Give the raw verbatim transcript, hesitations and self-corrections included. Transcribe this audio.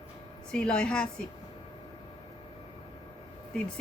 สี่ร้อยห้าสิบ ตีน.